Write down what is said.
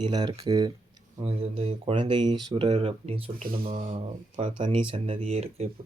இருக்குது. இது வந்து குழந்தை ஈஸ்வரர் அப்படின்னு சொல்லிட்டு நம்ம தனி சன்னதியே இருக்குது.